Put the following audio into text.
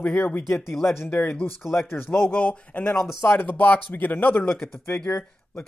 Over here we get the legendary Loose Collectorz logo, and then on the side of the box we get another look at the figure. Look